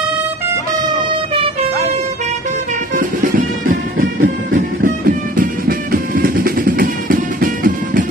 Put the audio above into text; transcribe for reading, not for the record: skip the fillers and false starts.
Vai!